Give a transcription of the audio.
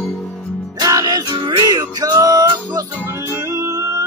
Now there's a real cause for some blues.